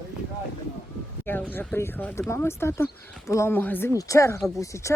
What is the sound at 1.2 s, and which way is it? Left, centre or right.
Speech, centre.